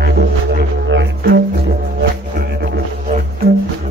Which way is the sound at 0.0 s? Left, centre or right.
Right.